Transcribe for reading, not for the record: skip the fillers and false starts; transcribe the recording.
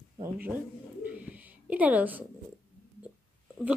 Dobrze. I teraz.